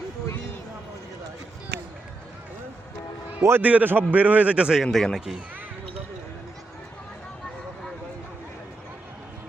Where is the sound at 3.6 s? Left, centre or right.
Right.